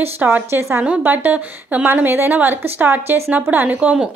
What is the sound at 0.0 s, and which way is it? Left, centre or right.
A woman's voice, right.